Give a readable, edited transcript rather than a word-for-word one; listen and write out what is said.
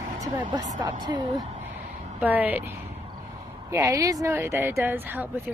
To my bus stop too. But yeah, it is noted that it does help with your